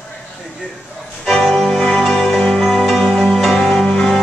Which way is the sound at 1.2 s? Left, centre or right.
Centre.